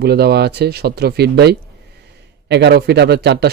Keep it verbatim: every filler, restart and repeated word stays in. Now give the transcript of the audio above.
দেওয়া আছে, সতেরো ফিট বাই এগারো ফিট। আপনার চারটা।